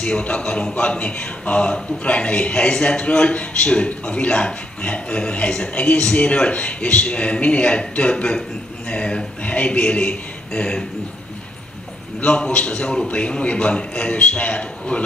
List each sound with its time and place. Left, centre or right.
0.0 s a man's voice: left
12.2 s a man's voice: left